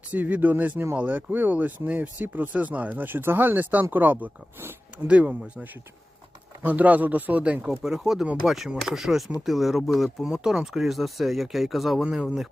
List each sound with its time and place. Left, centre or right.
0.1 s speech: centre
6.6 s speech: centre
7.8 s a man's voice: centre